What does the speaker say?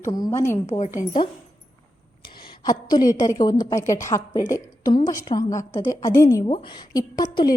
ತುಂಬಾ ಇಂಪಾರ್ಟೆಂಟ್. 10 ಲೀಟರ್ಗೆ ಒಂದು ಪ್ಯಾಕೆಟ್ ಹಾಕಬೇಡಿ, ತುಂಬ ಸ್ಟ್ರಾಂಗ್ ಆಗ್ತದೆ. ಅದೇ ನೀವು 20.